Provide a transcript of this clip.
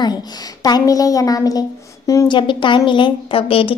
है। टाइम मिले या ना मिले, जब भी टाइम मिले तब एडिट।